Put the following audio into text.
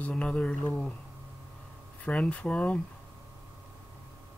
Another little friend for him.